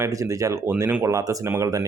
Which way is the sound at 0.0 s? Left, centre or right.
Right.